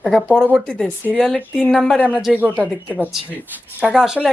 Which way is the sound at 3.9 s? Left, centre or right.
Centre.